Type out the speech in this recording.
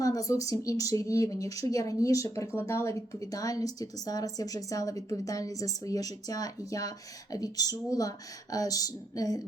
На зовсім інший рівень. Якщо я раніше перекладала відповідальності, то зараз я вже взяла відповідальність за своє життя, і я відчула.